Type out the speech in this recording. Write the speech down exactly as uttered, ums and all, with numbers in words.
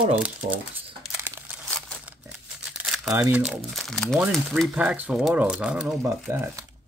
Autos, folks. I mean, one in three packs for autos. I don't know about that.